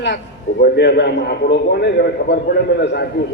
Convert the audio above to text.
લાખ. ઉપાધ્યાયભાઈ, આમાં આંકડો કોને ખબર પડે મને સાચું.